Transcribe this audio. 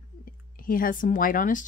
He has some white on his